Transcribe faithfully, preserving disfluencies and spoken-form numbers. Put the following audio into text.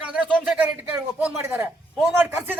ಅಂದ್ರೆ ಸೋಮಶೇಖರ್ ರೆಡ್ಡಿ ಫೋನ್ ಮಾಡಿದ್ದಾರೆ. ಫೋನ್ ಮಾಡಿ ಕರ್ಸಿದ್ದಾರೆ.